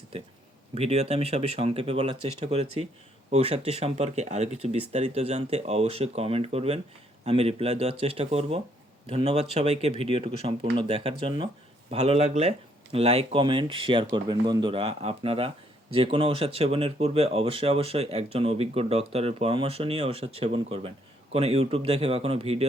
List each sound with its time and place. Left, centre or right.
0.7 s speech: right